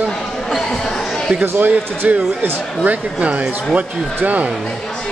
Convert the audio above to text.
Because all you have to do is recognize what you've done.